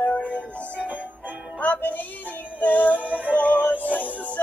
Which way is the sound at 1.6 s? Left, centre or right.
Left.